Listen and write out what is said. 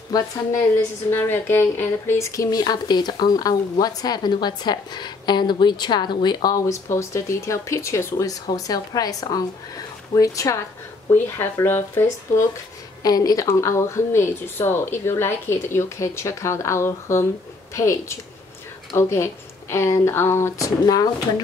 What's up, man? This is Mary again, and please keep me updated on our WhatsApp and WeChat. We always post the detailed pictures with wholesale price on WeChat. We have the Facebook and it on our homepage. So if you like it, you can check out our home page. Okay, and now.